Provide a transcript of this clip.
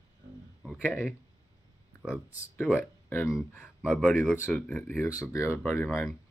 Okay, let's do it. And my buddy looks at the other buddy of mine.